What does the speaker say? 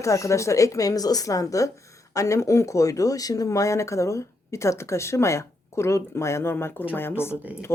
Evet arkadaşlar, ekmeğimiz ıslandı. Annem un koydu. Şimdi maya ne kadar o? Bir tatlı kaşığı maya. Kuru maya, normal kuru mayamız. Çok dolu değil.